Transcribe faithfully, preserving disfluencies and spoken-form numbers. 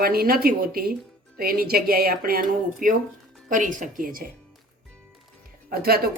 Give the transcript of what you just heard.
નથી હોતી, તો એની જગ્યાએ આપણે આનો ઉપયોગ કરી શકીએ છીએ. અથવા તો.